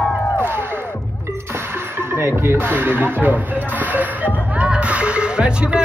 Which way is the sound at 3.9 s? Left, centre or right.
Right.